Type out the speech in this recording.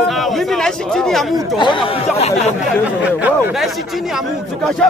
Mimi naishi chini ya mto, ona kuja kuniambia. Naishi chini ya mto.